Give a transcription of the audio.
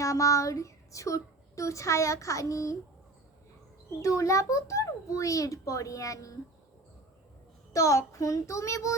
আমার ছোট্ট ছায়াখানি দোলাবো তোর বইয়ের পরে আনি। তখন তুমি।